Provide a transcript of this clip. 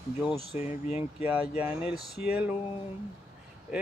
Yo sé bien que allá en el cielo.